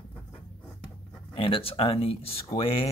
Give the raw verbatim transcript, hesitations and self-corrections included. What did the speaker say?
And it's only square.